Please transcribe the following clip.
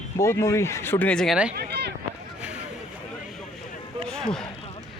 বহুত movie shooting হয়েছে এখানে।